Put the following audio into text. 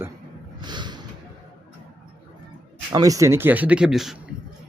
Ama isteyen 2 yaşta dikebilir.